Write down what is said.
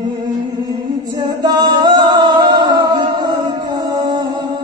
ژےٚ داغ۔